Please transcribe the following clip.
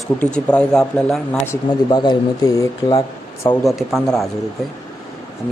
स्कूटीची price आपल्याला नाशिकमध्ये बघायला मिळते 1,14,000 ते 15,000 रुपये. आणि.